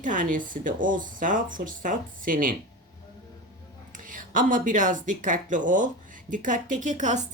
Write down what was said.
Tanesi de olsa fırsat senin. Ama biraz dikkatli ol. Dikkatteki kastım.